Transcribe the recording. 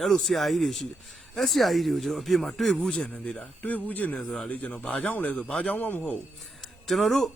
အဲ့လိုဆရာကြီးတွေရှိတယ်။အဲ့ဆရာကြီးတွေကိုကျွန်တော်အပြင်မှာတွေ့ဘူးချင်တယ်သိလား။တွေ့ဘူးချင်တယ်ဆိုတာလေကျွန်တော်ဘာကြောင့်လဲဆိုဘာကြောင့်မှမဟုတ်ဘူး။ကျွန်တော်တို့။